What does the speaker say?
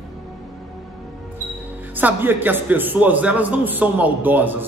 Sabia que as pessoas, elas não são maldosas,